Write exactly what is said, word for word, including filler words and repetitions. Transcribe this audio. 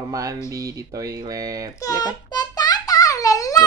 Mandi, di toilet, ya kan?